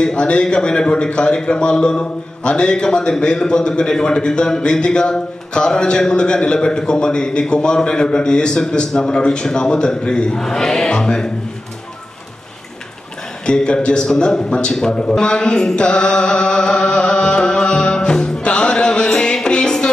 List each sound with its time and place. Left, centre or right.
0.0 s a man's voice: centre
13.5 s a man's voice: centre
15.0 s mantra: centre